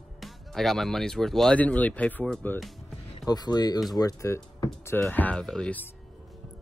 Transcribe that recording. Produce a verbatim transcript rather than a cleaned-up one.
I got my money's worth. Well, I didn't really pay for it, but hopefully it was worth it to have at least.